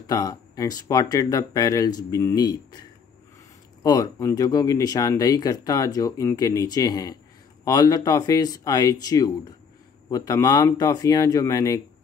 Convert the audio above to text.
And spotted the perils beneath, और उन जगहों की निशानदेही करता जो इनके नीचे हैं। All the toffees I chewed, वो तमाम टॉफ़ियाँ जो मैंने।